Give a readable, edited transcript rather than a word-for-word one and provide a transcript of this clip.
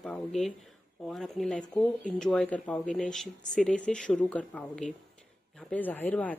पाओगे और अपनी लाइफ को एंजॉय कर पाओगे, नए सिरे से शुरू कर पाओगे। यहाँ पे जाहिर बात।